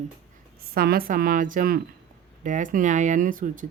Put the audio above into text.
సమసమాజం dash న్యాయాన్ని సూచిస్తుంది.